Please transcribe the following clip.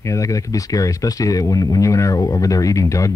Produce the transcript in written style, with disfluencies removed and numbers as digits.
Yeah, that could be scary, especially when you and I are over there eating dog.